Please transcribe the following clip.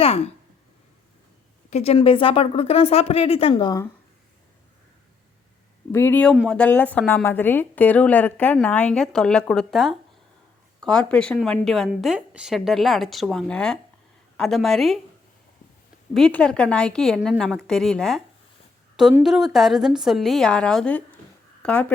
Kitchen போய் சாப்பாடு கொடுக்குறேன், சாப்பிட்றேடி தங்கம். வீடியோ முதல்ல சொன்ன மாதிரி தெருவில் இருக்க நாய்ங்க தொல்லை கொடுத்தா கார்ப்பரேஷன் வண்டி வந்து ஷெட்டரில் அடைச்சிருவாங்க. அதை மாதிரி வீட்டில் இருக்க நாய்க்கு என்னன்னு நமக்கு தெரியல. தொந்தரவு தருதுன்னு சொல்லி யாராவது.